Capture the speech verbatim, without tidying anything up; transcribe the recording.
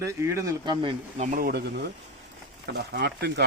ഈട് നിൽക്കാൻ വേണ്ടി നമ്മൾ കൊടുക്കുന്നത് കണ്ടോ, ഹാർട്ടും.